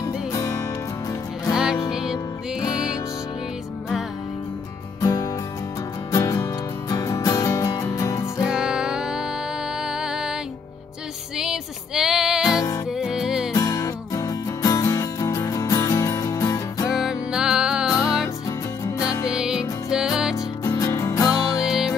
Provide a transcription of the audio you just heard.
Be. And I can't believe she's mine. Time just seems to stand still. With her in my arms, nothing to touch. All it